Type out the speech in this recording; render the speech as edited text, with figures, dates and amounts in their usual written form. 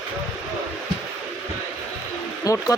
মোট কত?